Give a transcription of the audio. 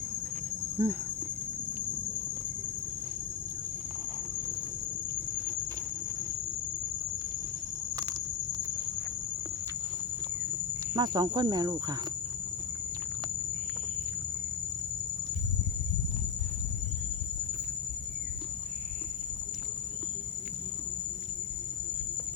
มาสองคนแม่ลูกค่ะ